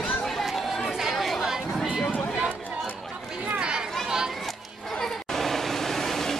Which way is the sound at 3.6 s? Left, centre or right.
Centre.